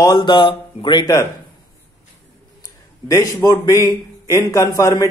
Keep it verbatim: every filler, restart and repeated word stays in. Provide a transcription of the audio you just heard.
All the greater. This would be in conformity.